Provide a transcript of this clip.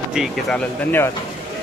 ठीक आहे, चालेल, धन्यवाद.